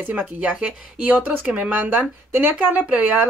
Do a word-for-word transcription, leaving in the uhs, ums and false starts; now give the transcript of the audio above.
Y maquillaje y otros que me mandan. Tenía que darle prioridad a